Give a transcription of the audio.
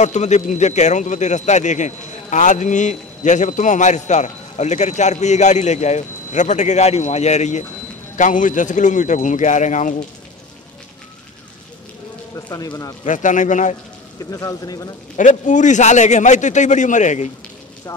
और तुम कह रहा हूँ, तुम रास्ता देखें आदमी जैसे तुम हमारे रिश्तेदार और लेकर 4 पहिए गाड़ी लेके आए हो, रपट के गाड़ी वहाँ जा रही है, कहाँ घूमे 10 किलोमीटर घूम के आ रहे हैं गाँव को। रास्ता नहीं बना? रास्ता नहीं बना है। कितने साल से नहीं बना? अरे पूरी साल है गई हमारी, तो इतनी बड़ी उम्र है गई।